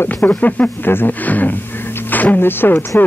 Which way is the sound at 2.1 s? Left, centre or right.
Left.